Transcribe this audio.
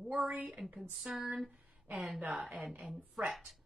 Worry and concern and fret.